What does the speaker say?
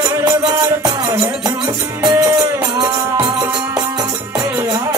वार्ता है झूठी रे।